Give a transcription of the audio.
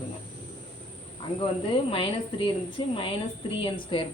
அங்கே வந்து minus three இருந்துச்சு, minus three n square.